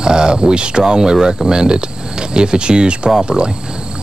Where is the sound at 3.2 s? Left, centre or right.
Right.